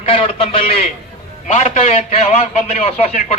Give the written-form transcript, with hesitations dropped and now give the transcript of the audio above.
ಸರ್ಕಾರಿ ಒಡೆತನದಲ್ಲಿ ಮಾಡ್ತೇವೆ ಅಂತ ಹೇಳಿ ಅವಾಗ ಬಂದು ನೀವು ಆಶ್ವಾಸನೆ.